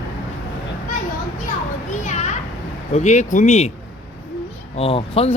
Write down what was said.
아빠 여기 어디야? 여기 구미. 구미? 어, 선상.